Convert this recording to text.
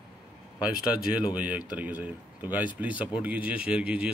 5 star jail हो गई है एक तरीके से। तो guys please support कीजिए, शेयर कीजिए।